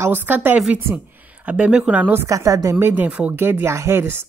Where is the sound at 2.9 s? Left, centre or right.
Right.